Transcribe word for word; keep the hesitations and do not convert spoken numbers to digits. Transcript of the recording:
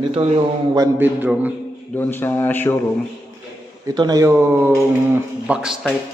Ito yung one bedroom doon sa showroom. Ito na yung box type.